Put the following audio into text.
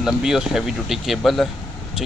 लंबी और heavy duty cable है।